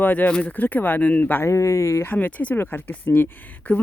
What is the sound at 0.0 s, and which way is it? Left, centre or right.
Speech, left.